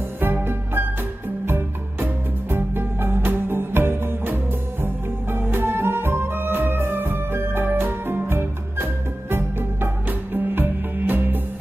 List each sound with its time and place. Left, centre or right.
0.2 s music: right